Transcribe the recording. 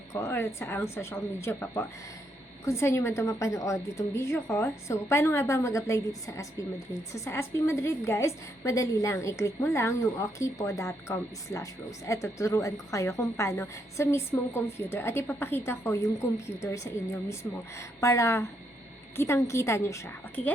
Ko or sa ang social media pa po kung saan nyo man ito mapanood itong video ko. So, paano nga ba mag-apply dito sa SP Madrid? So, sa SP Madrid, guys, madali lang. I-click mo lang yung okipo.com/rose. Eto, turuan ko kayo kung paano sa mismong computer at ipapakita ko yung computer sa inyo mismo para kitang-kita nyo siya. Okay, guys?